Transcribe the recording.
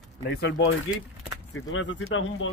Le hizo el body kit. Si tú necesitas un body